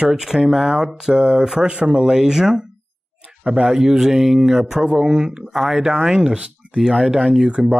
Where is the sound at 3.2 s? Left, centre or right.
Right.